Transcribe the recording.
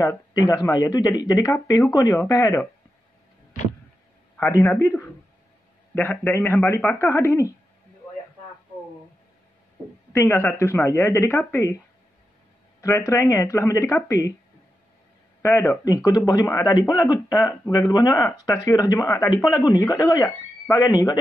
Tinggal semaye tu jadi kafir hukum dio. Pehe dok? Hadis Nabi tu. Dan Imam Hambali pakai hadis ni. Tinggal satu semaye jadi kafir. Terang-terange telah menjadi kafir. Pehe dok? Ni khutbah Jumaat tadi pun lagu, buke khutbah Jumaat, tazkirah Jumaat tadi pun lagu ni jugok dio royak. Bagai ni jugok dio.